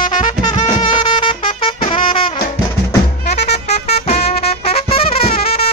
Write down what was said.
(no speech)